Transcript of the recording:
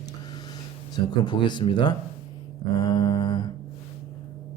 자, 그럼 보겠습니다.